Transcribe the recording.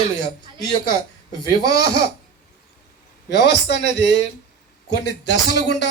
ఈ యొక్క వివాహ వ్యవస్థ అనేది కొన్ని దశల గుండా.